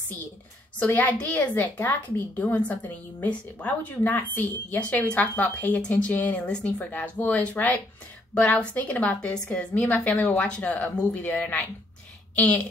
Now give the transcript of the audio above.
See it. So the idea is that God can be doing something and you miss it. Why would you not see it? Yesterday we talked about pay attention and listening for God's voice, right? But I was thinking about this because me and my family were watching a movie the other night. And